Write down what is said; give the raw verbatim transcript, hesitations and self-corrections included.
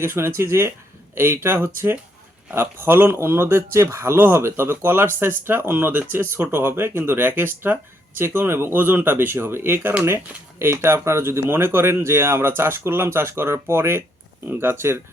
শুনেছি যে এইটা হচ্ছে আহ, ফলন অন্যদের চেয়ে ভালো হবে, তবে কলার সাইজটা অন্যদের চেয়ে ছোট হবে, কিন্তু র্যাকেজটা চেকন এবং ওজনটা বেশি হবে। এই কারণে এইটা আপনারা যদি মনে করেন যে আমরা চাষ করলাম, চাষ করার পরে গাছের।